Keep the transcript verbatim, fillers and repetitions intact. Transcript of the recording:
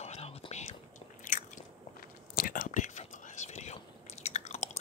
Going on with me? An update from the last video.